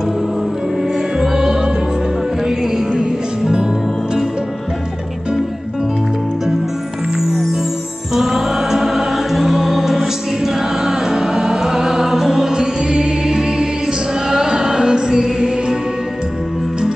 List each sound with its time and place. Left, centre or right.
1.2 s music: centre
7.2 s music: centre
12.5 s music: right